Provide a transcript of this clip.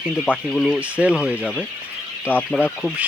কিন্তু পাখিগুলো সেল হয়ে যাবে। তো আপনারা খুব